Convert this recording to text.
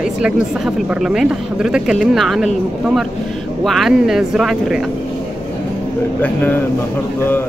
رئيس لجنة الصحة في البرلمان، حضرتك كلمنا عن المؤتمر وعن زراعة الرئة. طيب، إحنا النهارده.